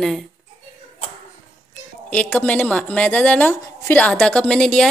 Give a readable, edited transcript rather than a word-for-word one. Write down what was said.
है। 1 कप मैंने मैदा डाला, फिर आधा कप मैंने लिया।